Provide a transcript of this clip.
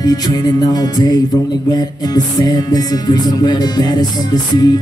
Be training all day, rolling wet in the sand. There's a reason we're the baddest from the sea.